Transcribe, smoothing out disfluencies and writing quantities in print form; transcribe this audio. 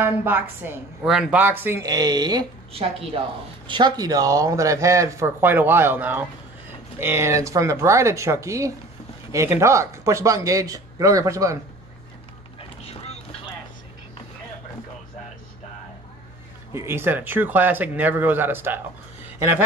Unboxing. We're unboxing a Chucky doll. Chucky doll that I've had for quite a while now. And it's from the Bride of Chucky. And it can talk. Push the button, Gage. Get over here, push the button. A true classic never goes out of style. He said a true classic never goes out of style. And I've